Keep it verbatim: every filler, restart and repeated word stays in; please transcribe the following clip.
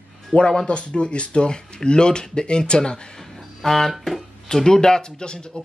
What I want us to do is to load the internal, and to do that, we just need to open.